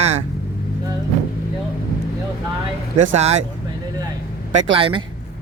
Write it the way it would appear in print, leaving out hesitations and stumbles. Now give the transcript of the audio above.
ก็เลี้ยวซ้าย เลี้ยวซ้าย ถนนไปเรื่อย ไปไกลไหม